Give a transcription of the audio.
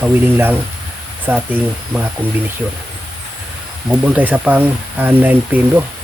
Pawiling lang sa ating mga kombinasyon. Move on tayo sa pang 9 PM, bro.